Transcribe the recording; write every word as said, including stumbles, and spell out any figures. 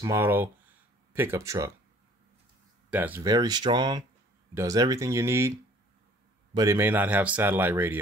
Model pickup truck that's very strong, does everything you need, but it may not have satellite radio.